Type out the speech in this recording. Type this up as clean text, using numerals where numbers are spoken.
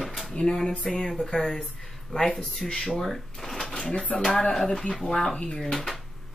You know what I'm saying? Because life is too short, and it's a lot of other people out here.